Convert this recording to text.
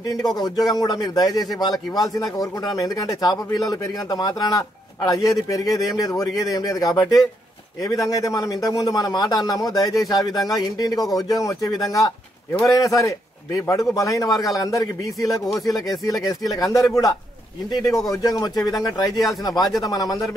ఇంటింటికి ఒక ఉద్యోగం కూడా మీరు దయచేసి వాళ్ళకి ఇవ్వాల్సిందిగా కోరుకుంటున్నాం. ఎందుకంటే చేప పిల్లలు పెరిగినంత మాత్రాన అక్కడ అయ్యేది పెరిగేది ఏం లేదు, ఒరిగేది ఏం లేదు. కాబట్టి ఏ విధంగా అయితే మనం ఇంతకుముందు మన మాట అన్నామో దయచేసి ఆ విధంగా ఇంటింటికి ఒక ఉద్యోగం వచ్చే విధంగా ఎవరైనా సరే బడుగు బలహీన వర్గాల అందరికీ, బీసీలకు, ఓసీలకు, ఎస్సీలకు, ఎస్టీలకు అందరికీ కూడా ఇంటింటికి ఒక ఉద్యోగం వచ్చే విధంగా ట్రై చేయాల్సిన బాధ్యత మనమందరి.